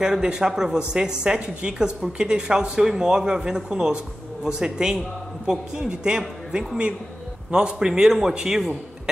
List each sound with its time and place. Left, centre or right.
0.0 s a man's voice: centre